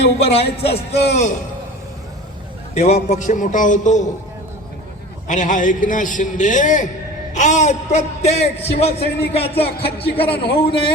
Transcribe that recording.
उभं राहायचं असतं, तेव्हा पक्ष मोठा होतो. आणि हा एकनाथ शिंदे आज प्रत्येक शिवसैनिकाचं खच्चीकरण होऊ नये.